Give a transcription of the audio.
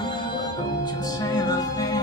But don't you say the thing.